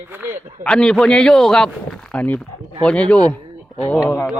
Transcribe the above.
อันนี้พ่อใหญ่โยครับ อันนี้พ่อใหญ่โย โอ้